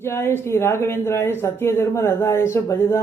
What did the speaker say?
ஜாய Sri ராகவேந்திராய சத்யதர்ம ரதாயச பஜதா.